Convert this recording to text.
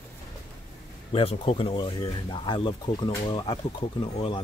We have some coconut oil here. Now, I love coconut oil. I put coconut oil on